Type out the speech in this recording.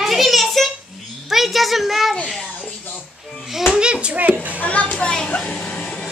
Did he miss it? But it doesn't matter. I need a drink. I'm not playing.